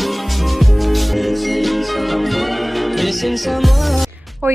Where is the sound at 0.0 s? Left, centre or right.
Centre.